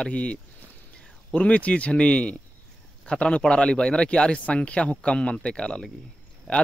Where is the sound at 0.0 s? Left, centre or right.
Left.